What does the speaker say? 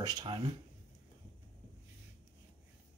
First time.